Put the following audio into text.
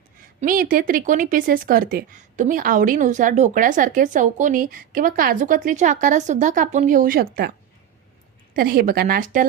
मी इथे त्रिकोणी पीसेस करते. तुम्ही आवडीनुसार ढोकळ्यासारखे चौकोनी किंवा काजू कतलीच्या आकारात सुद्धा कापून घेऊ शकता. तर हे बघा, नाश्त्याला.